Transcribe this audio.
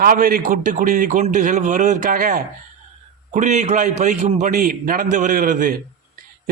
காவேரி கூட்டு குடிநீர் கொண்டு வருவதற்காக குடிநீர் குழாய் பதிக்கும் பணி நடந்து வருகிறது.